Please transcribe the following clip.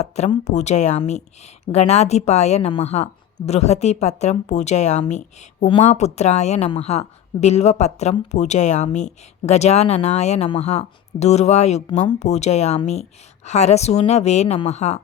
పత్రం పూజయామి. గణాధిపాయ నమః. బృహతి పత్రం పూజయామి. ఉమాపుత్రాయ నమః. బిల్వపత్రం పూజయామి. గజాననాయ నమః. దూర్వాయుగ్మం పూజయామి. హరసూనవే నమః.